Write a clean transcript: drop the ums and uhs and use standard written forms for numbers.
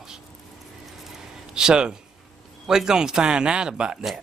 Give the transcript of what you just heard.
So we're going to find out about that.